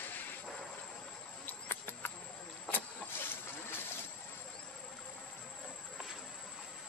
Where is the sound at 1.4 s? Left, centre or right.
Left.